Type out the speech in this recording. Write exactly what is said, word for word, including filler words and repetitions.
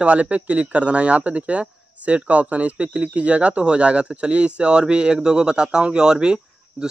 वाले पे क्लिक कर देना है। यहाँ पे देखिए सेट का ऑप्शन है, इस पर क्लिक कीजिएगा तो हो जाएगा। तो चलिए इससे और भी एक दो को बताता हूँ कि और भी।